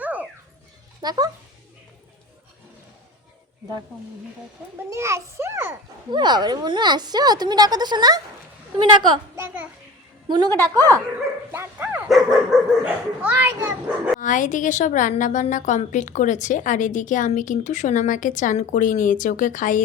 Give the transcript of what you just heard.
দেখো। বাবারে, বুনু আসছো? তুমি ডাকো তো সোনা, তুমি ডাকো, বুনুকে ডাকো। মা এদিকে সব রান্না বান্না কমপ্লিট করেছে, আর এদিকে আমি কিন্তু সোনামাকে চান করিয়ে নিয়েছি, ওকে খাইয়ে।